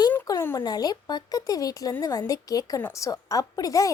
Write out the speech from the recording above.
மீன் குழம்புனாலே பக்கத்து வீட்டிலேருந்து வந்து கேட்கணும். ஸோ அப்படி தான்.